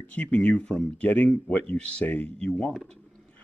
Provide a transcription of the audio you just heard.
Keeping you from getting what you say you want.